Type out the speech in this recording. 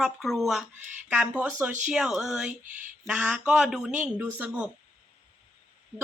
รอบครัว การโพสต์โซเชียลเอ่ยนะคะ ก็ดูนิ่งดูสงบ